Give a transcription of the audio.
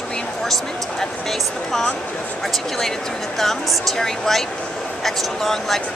Reinforcement at the base of the palm, articulated through the thumbs, TerryWipe, extra long lycra